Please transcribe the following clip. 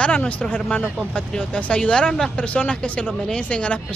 A nuestros hermanos compatriotas, ayudar a las personas que se lo merecen, a las personas.